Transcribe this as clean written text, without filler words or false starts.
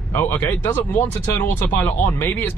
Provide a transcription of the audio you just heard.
Oh, okay, it doesn't want to turn autopilot on. Maybe it's